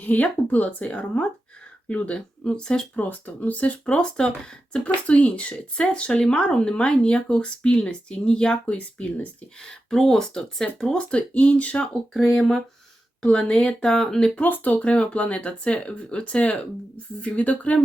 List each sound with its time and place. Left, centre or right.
0.0 s speech: left; by 3.0 s centre
3.0 s speech: left
3.8 s speech: centre
9.6 s speech: centre
11.1 s speech: left
12.3 s speech: centre
14.3 s speech: left